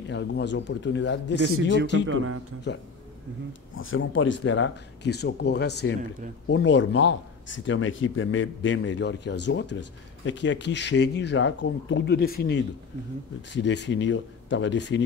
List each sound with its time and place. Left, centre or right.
0.1 s speech: left
2.0 s speech: right
2.7 s speech: left